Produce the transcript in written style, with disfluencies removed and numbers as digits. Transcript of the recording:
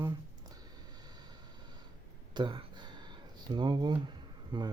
Так, знову ми.